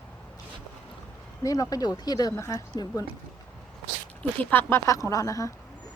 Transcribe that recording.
นี่เราก็อยู่ที่เดิมนะคะ อยู่ที่พักบ้านพักของเรานะคะ